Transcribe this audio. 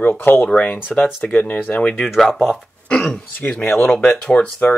Real cold rain, so that's the good news. And we do drop off, excuse me, a little bit towards Thursday.